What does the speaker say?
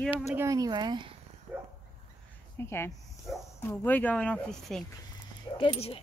You don't want to go anywhere. Okay. Well, we're going off this thing. Go this way.